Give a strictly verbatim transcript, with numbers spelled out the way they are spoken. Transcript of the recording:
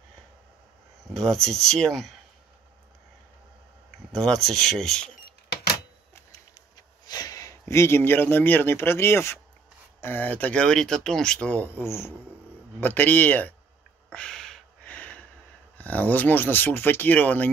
двадцать семь, двадцать шесть. Видим неравномерный прогрев. Это говорит о том, что батарея, возможно, сульфатирована.